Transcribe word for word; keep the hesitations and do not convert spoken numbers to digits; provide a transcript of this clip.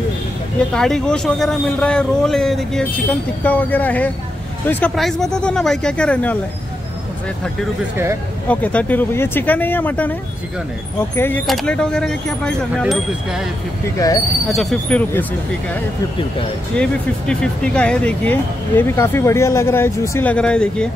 ये काड़ी गोश्त वगैरह मिल रहा है, रोल है, देखिए चिकन टिक्का वगैरह है। तो इसका प्राइस बता दो ना भाई, क्या क्या रहने वाला है? ये थर्टी रुपीज़ का है। Okay, thirty rupees. ये चिकन है या मटन है? चिकन है। ओके, ये कटलेट वगैरह का क्या प्राइस रहने वाला है? थर्टी रुपीज़ का है, ये फिफ्टी का है। अच्छा, fifty rupees. Fifty का है, ये फिफ्टी का है। ये भी फिफ्टी फिफ्टी का है। देखिए ये भी काफ़ी बढ़िया लग रहा है, जूसी लग रहा है देखिए।